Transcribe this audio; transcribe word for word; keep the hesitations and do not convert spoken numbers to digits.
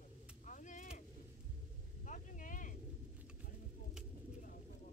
안 해. 나중에. 아니면 또.